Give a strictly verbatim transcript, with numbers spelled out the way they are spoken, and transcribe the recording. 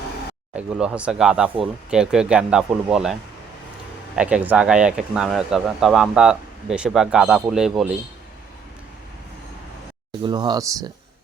এগুলো হচ্ছে গাঁদা ফুল, কেউ কেউ গেন্দা ফুল বলে, এক এক জায়গায় এক এক নামে। তবে তবে আমরা বেশিরভাগ গাঁদা ফুলেই বলি। এগুলো হচ্ছে।